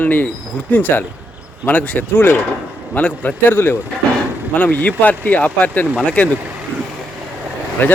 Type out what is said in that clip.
గుర్తించాలి. మనకు శత్రువులు ఎవరు, మనకు ప్రత్యర్థులు ఎవరు, మనం ఈ పార్టీ ఆ పార్టీ అని మనకెందుకు? ప్రజల.